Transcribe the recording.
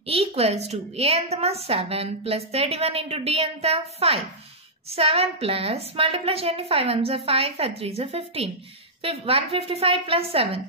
Equals to A ఎంతమా? 7 plus 31 into D ఎంత? 5. 7 plus multiply చేయండి, 5 1 5, 5 3 15, 155 plus 7.